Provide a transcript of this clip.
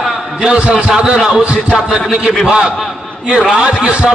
जल संसाधन और उच्च शिक्षा तकनीकी विभाग, ये राज्य की सब।